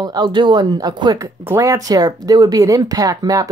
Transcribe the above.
I'll do a quick glance here. There would be an impact map.